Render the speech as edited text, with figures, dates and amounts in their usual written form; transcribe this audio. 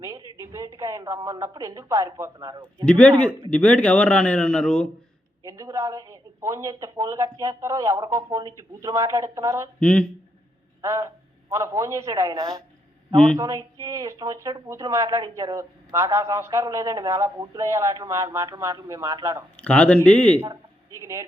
మీరు డిబేట్ కి ఆయన రమ్మన్నప్పుడు ఎందుకు పారిపోతున్నారు? డిబేట్కి ఎవరు రానేరన్నారు? ఎందుకు రాలే? ఫోన్ చేస్తే ఫోన్లు కట్ చేస్తారు, ఎవరికో ఫోన్ ఇచ్చి బూతులు మాట్లాడిస్తున్నారు. మొన్న ఫోన్ చేశాడు ఆయన, ఎవరితోనో ఇచ్చి ఇష్టం వచ్చినట్టు బూతులు మాట్లాడించారు. మాకు ఆ సంస్కారం లేదండి, మేము అలా బూతులు అయ్యి అలా మాటలు మేము మాట్లాడం. కాదండి. మీకు.